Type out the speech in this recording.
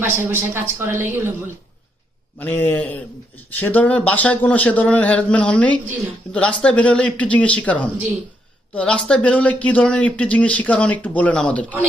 বাসায় বাসায় কাজ করালে এগুলো বলে। মানে সে ধরনের বাসায় কোনো সে ধরনের হ্যারাসমেন্ট হননি? জি না। কিন্তু রাস্তায় বের হলে ইভটিজিং এর শিকার হন? জি। তো রাস্তায় বের হলে কি ধরনের ইভটিজিং এর শিকার হন একটু বলেন আমাদের। অনেক।